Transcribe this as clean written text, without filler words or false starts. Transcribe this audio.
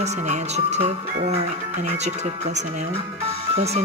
Plus an adjective or an adjective plus a noun plus a.